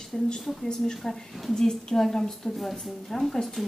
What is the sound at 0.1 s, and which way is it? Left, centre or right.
A woman's voice, centre.